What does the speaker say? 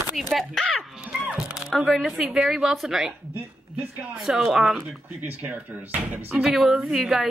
Sleep. I'm going to sleep very well tonight. This guy So, the creepiest characters that we see. We will see you guys.